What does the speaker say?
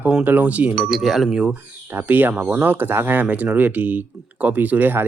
ဖုန်းတစ်လုံးရှိရင်ပဲဖြစ်ဖြစ်အဲ့လိုမျိုးဒါပေးရမှာပေါ့နော်ကစားခိုင်းရမယ်ကျွန်တော်တို့ရဲ့ဒီ copy ဆိုတဲ့ဟာ။